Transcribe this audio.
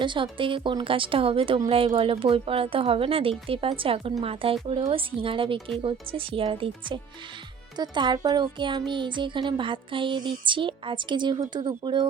সব থেকে কোন কাজটা হবে তোমরাই বলো, বই পড়া তো হবে না। দেখতেই পাচ্ছ এখন মাথায় করে ও সিঙ্গারা বিক্রি করছে, সিঙ্গারা দিচ্ছে। তো তারপর ওকে আমি এই যে এখানে ভাত খাইয়ে দিচ্ছি। আজকে যেহেতু দুপুরেও।